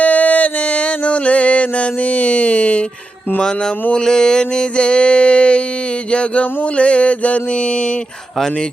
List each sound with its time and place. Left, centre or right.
0.0 s music: left
3.9 s mantra: centre